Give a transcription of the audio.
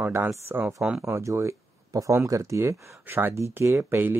Dance form जो perform करती है शादी के पहले।